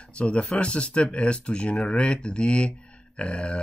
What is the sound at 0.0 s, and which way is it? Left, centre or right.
Speech, left.